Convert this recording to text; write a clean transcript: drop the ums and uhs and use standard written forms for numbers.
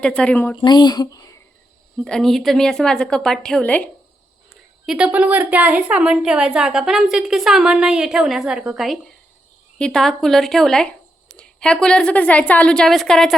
त्याचा रिमोट नाही. आणि इथं मी असं माझं कपाट ठेवलं आहे. इथं पण वरती आहे सामान ठेवायला जागा, पण आमचं इतके सामान नाही आहे ठेवण्यासारखं काही. इथं हा कूलर ठेवला आहे. ह्या कूलरचं कसं आहे, चालू ज्यावेळेस करायचं.